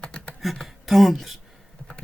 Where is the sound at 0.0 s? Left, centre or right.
Left.